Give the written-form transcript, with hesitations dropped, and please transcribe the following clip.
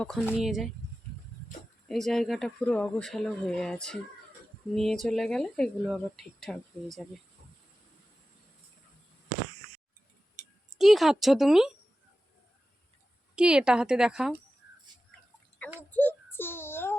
কখন নিয়ে যায়। এই জায়গাটা পুরো অগোছালো হয়ে আছে, নিয়ে চলে গেলে এগুলো আবার ঠিকঠাক হয়ে যাবে। কি খাচ্ছ তুমি? কি এটা হাতে দেখাও। আমি।